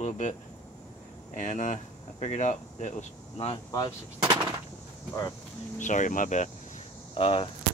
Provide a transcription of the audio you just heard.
Little bit, and I figured out that it was 9 5/16, or sorry, my bad.